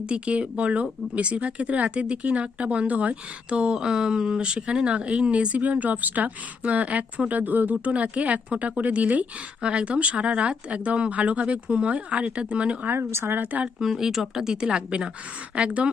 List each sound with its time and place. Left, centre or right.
0.0 s speech: right
9.6 s speech: right
13.1 s a woman's voice: right
13.7 s a woman's voice: centre